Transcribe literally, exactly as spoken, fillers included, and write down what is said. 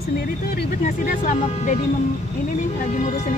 Sendiri tuh ribet nggak sih, Da, selama Dedi mem- ini nih lagi ngurusin?